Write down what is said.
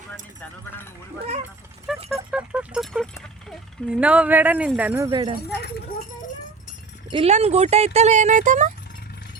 ನಿನ್ನವ ಬೇಡ, ನಿನ್ ದನೂ ಬೇಡ. ಇಲ್ಲೊಂದು ಗೂಟ ಇತ್ತಲ್ಲ, ಏನಾಯ್ತಮ್ಮ?